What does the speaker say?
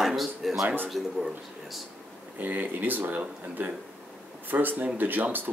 Mines, yes, mines in the world, yes. In Israel, and the first name that jumps to